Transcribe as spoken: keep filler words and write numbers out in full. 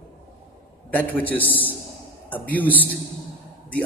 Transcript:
That which is abused, the